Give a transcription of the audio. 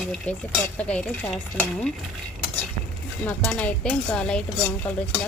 చెప్పేసి కొత్తగా అయితే చేస్తున్నాము. మకాన్ అయితే ఇంకా light brown colour వచ్చింది.